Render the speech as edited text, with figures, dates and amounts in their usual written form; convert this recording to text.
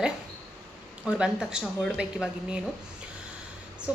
ಅವ್ರು ಬಂದ ತಕ್ಷಣ ಹೊರಡ್ಬೇಕು ಇವಾಗ ಇನ್ನೇನು. ಸೊ.